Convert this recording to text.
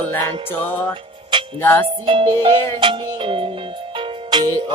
Langchot lasi ne ning ke.